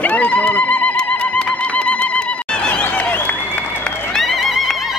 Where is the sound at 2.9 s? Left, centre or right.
Left.